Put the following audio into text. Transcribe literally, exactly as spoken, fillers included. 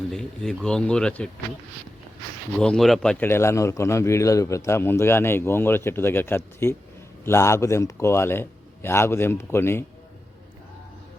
ఇది గోంగూర చెట్టు. గోంగూర పచ్చడి ఎలా నూరుకున్నాం వీడియోలో చూపెడతా. ముందుగానే ఈ గోంగూర చెట్టు దగ్గర కత్తి ఇలా ఆకు తెంపుకోవాలి. ఆకు తెంపుకొని.